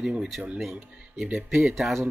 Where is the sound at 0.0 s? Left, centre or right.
Centre.